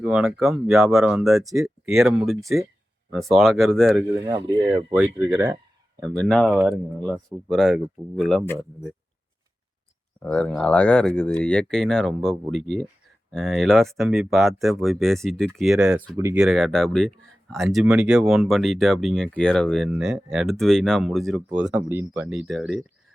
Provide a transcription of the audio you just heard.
வணக்கம். வியாபாரம் வந்தாச்சு. கீரை முடிஞ்சு சோளக்கரு தான் இருக்குதுங்க. அப்படியே போயிட்டுருக்கிறேன். முன்னால் பாருங்க, நல்லா சூப்பராக இருக்குது. பூவெல்லாம் பாருங்க, பாருங்க அழகாக இருக்குது. இயற்கைனா ரொம்ப பிடிக்கும். இளவரசு தம்பி பார்த்து போய் பேசிட்டு கீரை சுக்குடி கீரை கேட்டாப்படி 5 மணிக்கே ஃபோன் பண்ணிட்டு அப்படிங்க, கீரை வேணும்னு எடுத்து வைனா முடிஞ்சிட போதும் அப்படின்னு பண்ணிட்டு அப்படி.